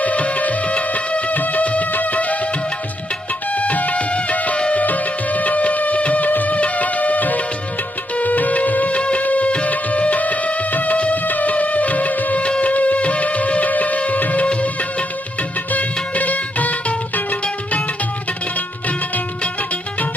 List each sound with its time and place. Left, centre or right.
0.0 s music: left
3.5 s music: left
9.0 s music: left
12.4 s music: left
14.4 s music of bollywood: left
15.7 s music: left